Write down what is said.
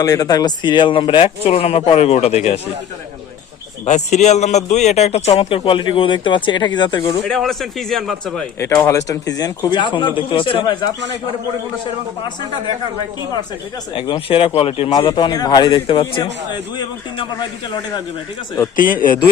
তাহলে এটা থাকলো সিরিয়াল নাম্বার 1। চলুন আমরা পরের গরুটা দেখে আসি। ভাই সিরিয়াল নাম্বার 2, এটা একটা চমৎকার কোয়ালিটি গরু দেখতে পাচ্ছি। এটা কি জাতের গরু? এটা হলস্টেইন ফ্রিজিয়ান বাচ্চা ভাই। এটাও হলস্টাইন ফ্রিজিয়ান, খুবই সুন্দর দেখতে পাচ্ছি। ভাই। জাত মানে একেবারে পরিপূর্ণ সেরা এবং পার্সেন্টটা দেখান ভাই, কি পার্সেন্ট, ঠিক আছে? একদম সেরা কোয়ালিটির, মাজাটা অনেক ভারী দেখতে পাচ্ছি। 2 এবং 3 নাম্বার ভাই দুইটা লটে থাকবে ভাই, ঠিক আছে? তো 2।